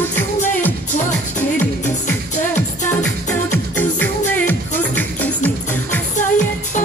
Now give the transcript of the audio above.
Է քո աչքերից, սիրտս տապ տապ ուզում է խոսքը քեզնից, ասա երբ։